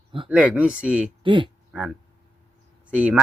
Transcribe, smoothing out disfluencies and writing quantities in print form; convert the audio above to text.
เลขมีสี่ ติ นั่น สี่มา